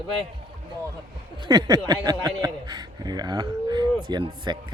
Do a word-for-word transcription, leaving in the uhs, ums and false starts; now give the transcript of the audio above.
ไป บ่ครับ หลายกันหลายเนี่ยเนี่ย เออเอาเซียนแซก